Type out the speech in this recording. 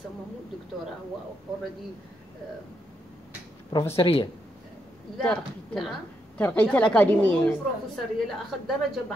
يسموه مو دكتوراه، هو already بروفيسورية. لا، نعم. ترقيته الأكاديمية يعني. بروفيسورية، لا، أخذ درجة.